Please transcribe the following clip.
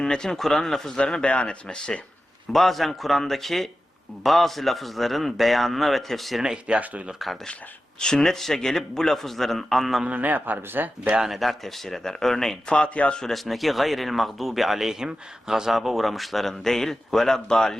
Sünnetin Kur'an'ın lafızlarını beyan etmesi. Bazen Kur'an'daki bazı lafızların beyanına ve tefsirine ihtiyaç duyulur kardeşler. Sünnet ise gelip bu lafızların anlamını ne yapar bize? Beyan eder, tefsir eder. Örneğin Fatiha suresindeki gayril mağdubi aleyhim, gazaba uğramışların değil, veleddallin.